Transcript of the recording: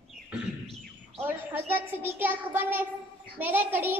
और हज़रत सिद्दीक़ अकबर ने मेरे करीम।